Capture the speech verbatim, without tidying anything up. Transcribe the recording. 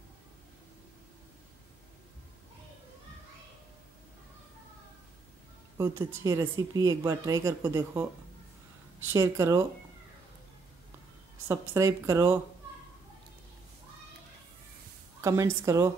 बहुत अच्छी है रेसिपी, एक बार ट्राई करके देखो, शेयर करो, सब्सक्राइब करो, कमेंट्स करो।